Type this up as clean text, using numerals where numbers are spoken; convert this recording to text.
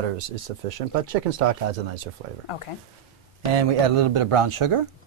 Is sufficient, but chicken stock adds a nicer flavor. Okay. And we add a little bit of brown sugar.